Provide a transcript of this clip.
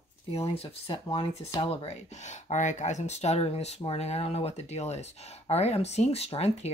Feelings of wanting to celebrate. All right, guys, I'm stuttering this morning. I don't know what the deal is. All right, I'm seeing strength here.